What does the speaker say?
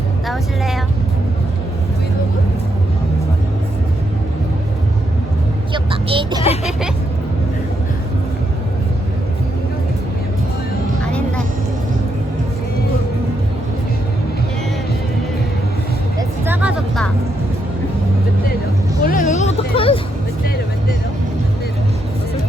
나오실래요? 귀엽다. 아닌데. 내 작아졌다. 왜 때려? 원래 외국어 큰. 왜 때려? 왜 때려? 왜 때려?